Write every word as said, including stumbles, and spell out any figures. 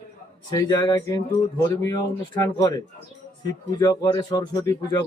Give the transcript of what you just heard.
সেই জায়গায় কিন্তু ধর্মীয় অনুষ্ঠান করে, শিব পূজা করে, সরস্বতী পূজা।